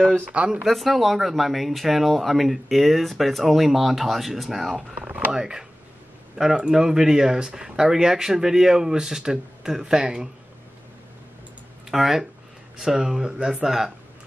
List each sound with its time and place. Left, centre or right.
0.3 s speech: right
0.7 s speech: centre
4.9 s a sound: right
5.3 s speech: centre
11.9 s speech: centre